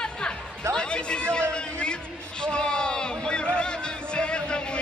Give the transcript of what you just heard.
Давайте сделаем вид, что мы радуемся этому.